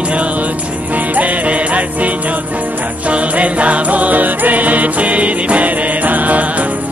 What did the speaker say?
Ci libererà il Signore, braccio della morte ci libererà.